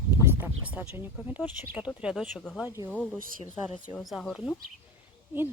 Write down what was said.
Ось так посаджені помідорчики. А тут рядочок гладіолусів. Зараз його загорну і